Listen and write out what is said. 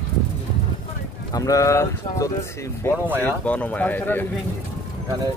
আমরা চলছি বনমায়া। বনমায়া এরিয়া। এখানে।